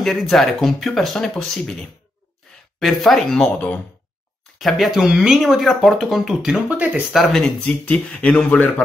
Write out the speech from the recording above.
Familiarizzare con più persone possibili, per fare in modo che abbiate un minimo di rapporto con tutti. Non potete starvene zitti e non voler parlare.